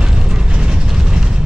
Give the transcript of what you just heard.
(no speech)